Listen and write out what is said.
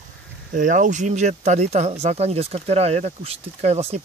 Já už vím, že tady ta základní deska, která je, tak už teďka je vlastně